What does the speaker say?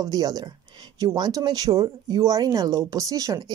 of the other. You want to make sure you are in a low position.